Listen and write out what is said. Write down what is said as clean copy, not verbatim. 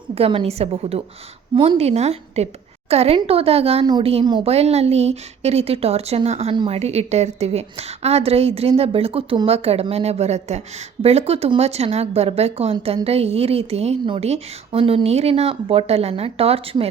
ಗಮನಿಸಬಹುದು. ಮುಂದಿನ tip, current ಹೋದಾಗ ನೋಡಿ ಮೊಬೈಲ್ನಲ್ಲಿ ಈ ರೀತಿ ಟಾರ್ಚನ್ನು ಆನ್ ಮಾಡಿ ಇಟ್ಟಿರ್ತೀವಿ. ಆದರೆ ಇದರಿಂದ ಬೆಳಕು ತುಂಬ ಕಡಿಮೆನೇ ಬರುತ್ತೆ. ಬೆಳಕು ತುಂಬ ಚೆನ್ನಾಗಿ ಬರಬೇಕು ಅಂತಂದರೆ ಈ ರೀತಿ ನೋಡಿ ಒಂದು ನೀರಿನ ಬಾಟಲನ್ನು ಟಾರ್ಚ್ ಮೇಲೆ.